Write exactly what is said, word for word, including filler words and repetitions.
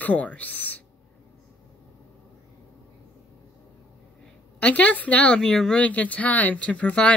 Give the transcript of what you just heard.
Course. I guess now would be a really good time to provide.